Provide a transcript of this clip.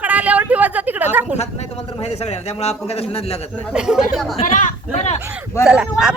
आल्यावर ठेवत जा तिकडं झाकून. आपण खात नाही, तुम्हाला तर माहिती आहे सगळ्यांना, त्यामुळे आपण काय तसं नादी लागत नाही. चला.